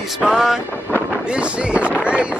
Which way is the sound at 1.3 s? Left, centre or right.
Right.